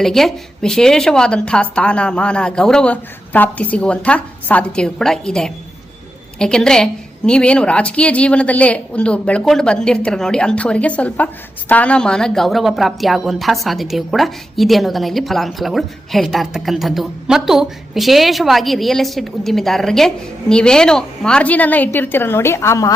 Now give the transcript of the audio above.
ವಿಶೇಷವಾದಂತಹ ಸ್ಥಾನ, ಮಾನ, ಗೌರವ ಪ್ರಾಪ್ತಿ ಸಿಗುವಂಥ ಸಾಧ್ಯತೆಯು ಕೂಡ ಇದೆ. ಏಕೆಂದರೆ ನೀವೇನು ರಾಜಕೀಯ ಜೀವನದಲ್ಲೇ ಒಂದು ಬೆಳ್ಕೊಂಡು ಬಂದಿರ್ತೀರ ನೋಡಿ, ಅಂಥವರಿಗೆ ಸ್ವಲ್ಪ ಸ್ಥಾನಮಾನ, ಗೌರವ ಪ್ರಾಪ್ತಿಯಾಗುವಂತಹ ಸಾಧ್ಯತೆಯು ಕೂಡ ಇದೆ ಅನ್ನೋದನ್ನ ಇಲ್ಲಿ ಫಲಾನುಫಲಗಳು ಹೇಳ್ತಾ ಇರ್ತಕ್ಕಂಥದ್ದು. ಮತ್ತು ವಿಶೇಷವಾಗಿ ರಿಯಲ್ ಎಸ್ಟೇಟ್ ಉದ್ಯಮಿದಾರರಿಗೆ ನೀವೇನು ಮಾರ್ಜಿನನ್ನು ಇಟ್ಟಿರ್ತೀರ ನೋಡಿ, ಆ.